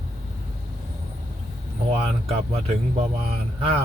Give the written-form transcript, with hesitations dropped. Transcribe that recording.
เมื่อวานกลับมาถึงประมาณ5